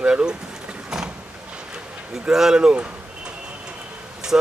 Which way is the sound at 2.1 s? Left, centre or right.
Centre.